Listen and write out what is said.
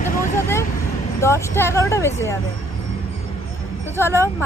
পৌঁছাতে 10টা 11টা বেজে যাবে। তো চলো।